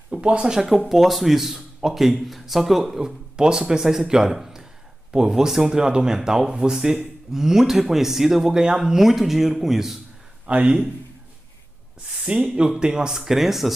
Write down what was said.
Eu posso achar que eu posso isso, ok. Só que eu posso pensar isso aqui, olha. Pô, eu vou ser um treinador mental, vou ser muito reconhecido, eu vou ganhar muito dinheiro com isso. Aí, se eu tenho as crenças